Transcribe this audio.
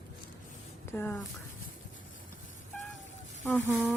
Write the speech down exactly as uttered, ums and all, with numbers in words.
Так. Ага.